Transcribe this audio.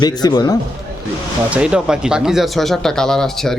Flexible না? আচ্ছা, এটাও পাকিজা না? পাকিজার 6-7টা কালার আসছে আর।